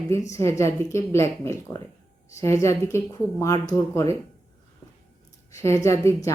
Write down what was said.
একদিন শেহজাদিকে ব্ল্যাকমেল করে, শেহজাদিকে খুব মারধর করে। শেহজাদির।